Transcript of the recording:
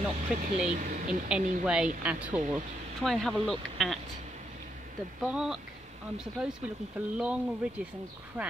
Not prickly in any way at all. Try and have a look at the bark. I'm supposed to be looking for long ridges and cracks.